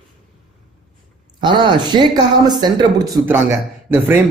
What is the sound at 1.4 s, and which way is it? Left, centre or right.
A man's voice, centre.